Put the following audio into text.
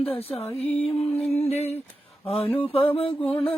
അനന്തശായിയും നിന്റെ അനുപമ ഗുണ.